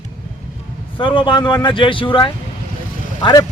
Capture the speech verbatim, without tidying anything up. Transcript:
सर्व बांधवांना जय शिवराय. अरे.